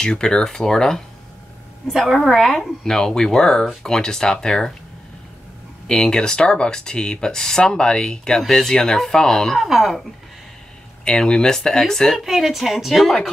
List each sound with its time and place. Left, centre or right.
0.0 s speech: centre
1.9 s a woman's voice: centre
5.9 s speech: centre
9.6 s a woman's voice: centre
11.1 s speech: centre
12.2 s a woman's voice: centre